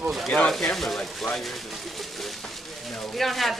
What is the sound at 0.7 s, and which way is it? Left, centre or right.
Speech, centre.